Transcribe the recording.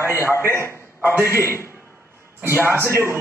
है यहाँ पे। अब देखिए यहाँ से जो।